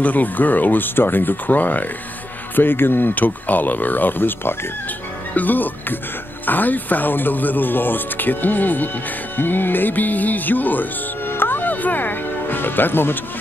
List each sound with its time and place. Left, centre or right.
0.0 s speech: left
2.5 s speech: left